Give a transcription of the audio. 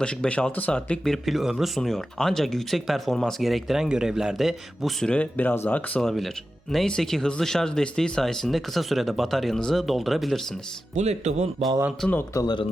Yaklaşık 5-6 saatlik bir pil ömrü sunuyor. Ancak yüksek performans gerektiren görevlerde bu süre biraz daha kısalabilir. Neyse ki hızlı şarj desteği sayesinde kısa sürede bataryanızı doldurabilirsiniz. Bu laptopun bağlantı noktalarında